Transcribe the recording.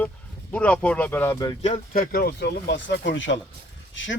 Bu raporla beraber gel, tekrar oturalım masada konuşalım. Şimdi.